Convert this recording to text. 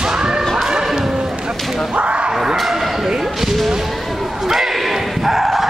Oui.